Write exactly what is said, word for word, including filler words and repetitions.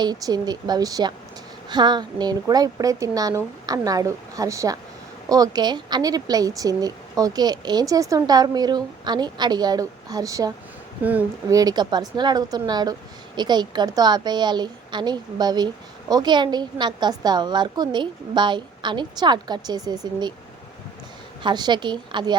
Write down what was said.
ఇచ్చింది భవిష్య. హా, నేను కూడా ఇప్పుడే తిన్నాను అన్నాడు హర్ష. ఓకే అని రిప్లై ఇచ్చింది. ఓకే, ఏం చేస్తుంటారు మీరు అని అడిగాడు హర్ష. వీడిక పర్సనల్ అడుగుతున్నాడు, ఇక ఇక్కడితో ఆపేయాలి అని భవి ఓకే అండి, నాకు కాస్త వర్క్ ఉంది, బాయ్ అని చాట్ కట్ చేసేసింది. హర్షకి అది.